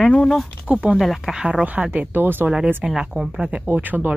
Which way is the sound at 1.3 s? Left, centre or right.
Centre.